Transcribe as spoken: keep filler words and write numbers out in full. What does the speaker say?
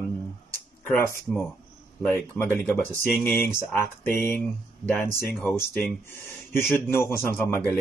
craft mo. Like, magaling ka ba sa singing, sa acting, dancing, hosting? You should know kung saan ka magaling.